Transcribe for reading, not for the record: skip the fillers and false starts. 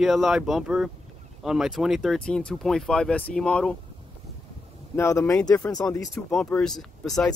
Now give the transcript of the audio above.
GLI bumper on my 2013 2.5 SE model. Now the main difference on these two bumpers, besides